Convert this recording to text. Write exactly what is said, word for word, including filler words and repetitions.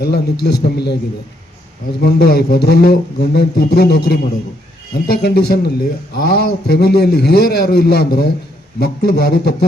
ಎಲ್ಲ nucleus family ಆಗಿದೆ. Husband wife, ಅದರಲ್ಲೂ ಗಂಡ ಹೆಂಡತಿ ಇಬ್ಬರು ನೌಕರಿ ಮಾಡೋರು. ಅಂಥ ಕಂಡೀಷನ್ನಲ್ಲಿ ಆ ಫ್ಯಾಮಿಲಿಯಲ್ಲಿ ಹಿರಿಯರು ಯಾರು ಇಲ್ಲ ಅಂದರೆ ಮಕ್ಕಳು ದಾರಿ ತಪ್ಪು.